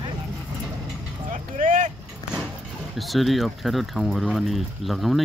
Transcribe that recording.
यसरी अप्ठ्यारो ठाउँहरू अनि लगाउनै।